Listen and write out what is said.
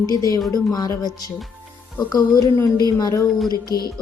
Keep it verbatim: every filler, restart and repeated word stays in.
ఇంటి దేవుడు మారవచ్చు. ఒక ఊరు నుండి మరో ఊరికి.